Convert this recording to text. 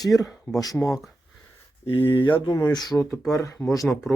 Сір, башмак. І я думаю, що тепер можна.